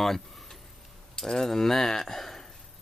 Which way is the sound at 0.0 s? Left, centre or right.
Centre.